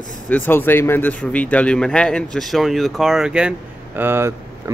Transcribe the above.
It's Jose Mendez from VW Manhattan, just showing you the car again. I'm